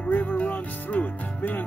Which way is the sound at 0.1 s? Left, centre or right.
Left.